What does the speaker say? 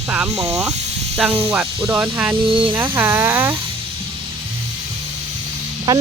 สามหมอจังหวัดอุดรธานีนะคะ